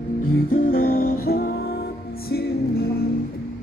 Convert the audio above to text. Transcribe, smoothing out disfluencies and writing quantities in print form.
You belong to me.